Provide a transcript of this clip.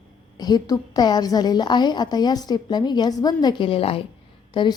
हे तूप तयार झालेलं आहे. आता या स्टेपला मी गॅस बंद केलेला आहे. तरी.